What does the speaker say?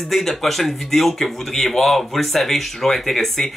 Idées de prochaines vidéos que vous voudriez voir, vous le savez, je suis toujours intéressé.